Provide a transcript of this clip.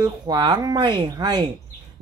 ขวางไม่ให้